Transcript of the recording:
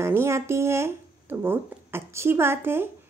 आती है तो बहुत अच्छी बात है।